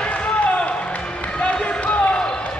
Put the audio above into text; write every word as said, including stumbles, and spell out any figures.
La défense.